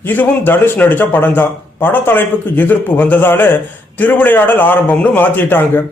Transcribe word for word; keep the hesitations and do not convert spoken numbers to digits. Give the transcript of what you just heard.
இதுவும் தனுஷ் நடித்த படம் தான். படத்தலைப்புக்கு எதிர்ப்பு வந்ததால திருவிளையாடல் ஆரம்பம்னு மாத்திட்டாங்க.